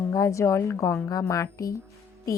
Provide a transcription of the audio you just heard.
গঙ্গা জল, গঙ্গা মাটি।